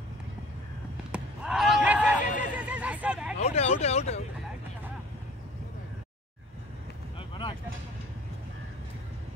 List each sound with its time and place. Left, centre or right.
1.1 s a sound: centre
2.5 s hubbub: centre
3.3 s vehicle: left
7.2 s vehicle: left